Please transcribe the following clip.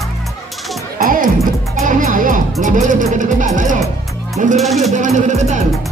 Ayo, ayo, nggak boleh deket-deketan, ayo. Mundur lagi, jangan deket-deketan.